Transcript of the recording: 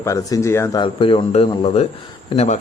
പരസ്യം ചെയ്യാൻ താല്പര്യമുണ്ട് എന്നുള്ളത്. പിന്നെ.